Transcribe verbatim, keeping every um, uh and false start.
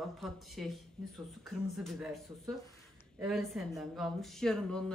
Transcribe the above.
Pat şey ne sosu? Kırmızı biber sosu. Evvel senden kalmış. Yarın da onları